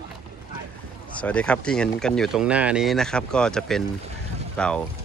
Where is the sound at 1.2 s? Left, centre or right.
Centre.